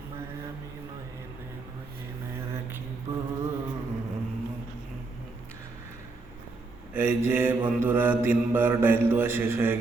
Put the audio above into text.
আমি নয়নে নয়নে রাখিব। এই যে বন্ধুরা, তিনবার ডাইল দেওয়া শেষ হয়ে।